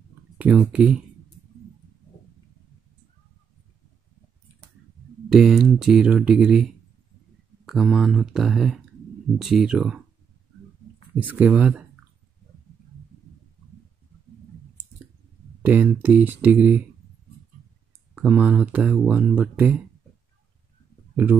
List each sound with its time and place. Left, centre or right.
0.4 s speech: centre
5.3 s speech: centre
11.1 s speech: centre
15.6 s speech: centre
18.1 s speech: centre